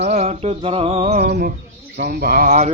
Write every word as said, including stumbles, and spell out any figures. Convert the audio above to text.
ધર્મ સંભાર.